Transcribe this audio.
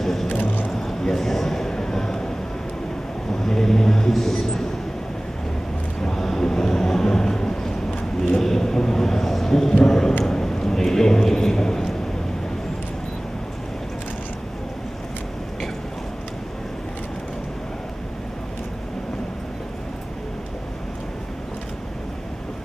ต้องวิทยาศาสตร์นะครับ ทำให้ได้มากที่สุด มาอยู่กันน้อย เหลือพระมหากษัตริย์ทุกพระองค์ในโลกนี้ครับ